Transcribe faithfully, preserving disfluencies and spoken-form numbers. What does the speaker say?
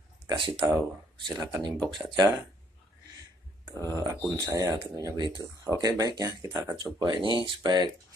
Kasih tahu, silakan inbox saja ke akun saya tentunya begitu. Oke, baik ya, kita akan coba ini spek.